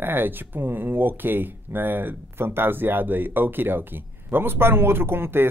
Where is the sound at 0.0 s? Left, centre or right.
Right.